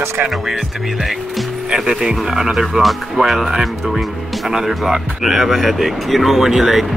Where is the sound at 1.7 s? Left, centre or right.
Centre.